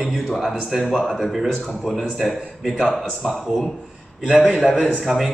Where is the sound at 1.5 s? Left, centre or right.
Centre.